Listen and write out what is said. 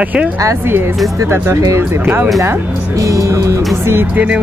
Así es, este tatuaje es de Paula y sí, tiene